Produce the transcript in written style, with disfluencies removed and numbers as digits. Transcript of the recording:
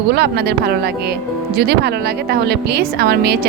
আপনাদের ভালো লাগে। যদি ভালো লাগে তাহলে প্লিজ আমার মেয়ের।